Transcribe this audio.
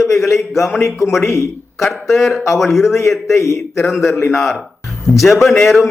கவனிக்கும்படி கர்த்தர் அவள் இருதயத்தை திறந்தருளினார். ஜெப நேரம்.